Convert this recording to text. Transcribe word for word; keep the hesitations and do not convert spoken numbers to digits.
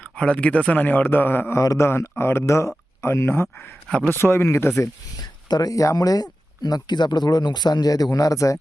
हळद घेत असेल आणि अर्ध अर्ध अर्ध अन्न आपलं सोयाबीन घेत असेल, तर यामुळे नक्कीच आपलं थोडं नुकसान जे आहे ते होणारच आहे.